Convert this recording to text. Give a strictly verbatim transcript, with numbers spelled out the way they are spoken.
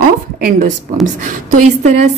Of endosperms. तो इस तरह।